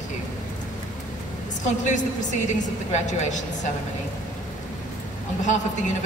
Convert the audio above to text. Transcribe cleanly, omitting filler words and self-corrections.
You. This concludes the proceedings of the graduation ceremony. On behalf of the University